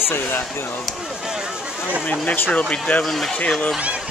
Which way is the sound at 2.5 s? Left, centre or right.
Left.